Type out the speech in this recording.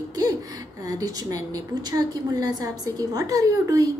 के rich man ने पूछा कि मुल्ला साहब से कि what are you doing?